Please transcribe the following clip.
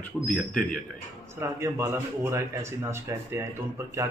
को दे दिया जाए। सर, आगे अम्बाला में और ऐसी ना शिकायतें आए तो उन पर क्या?